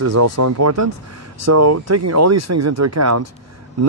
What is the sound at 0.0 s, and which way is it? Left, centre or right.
Speech, right.